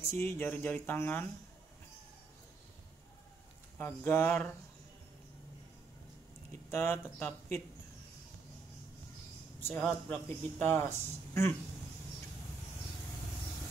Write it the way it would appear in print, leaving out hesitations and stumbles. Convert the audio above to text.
Jari-jari tangan agar kita tetap fit, sehat beraktivitas.